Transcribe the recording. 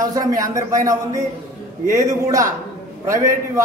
అవసరం మీ అందరిపైన ఉంది. ఏది కూడా ప్రైవేటు.